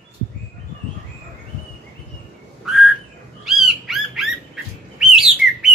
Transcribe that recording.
(no speech)